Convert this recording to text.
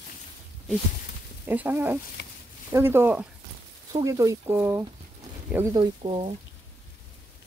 여기도 속에도 있고 여기도 있고.